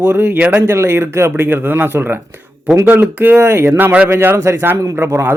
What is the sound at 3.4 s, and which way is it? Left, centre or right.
Speech, right.